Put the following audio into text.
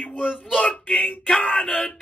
Was looking kinda